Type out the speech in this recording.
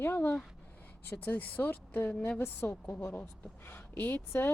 Що цей сорт невисокого росту. І це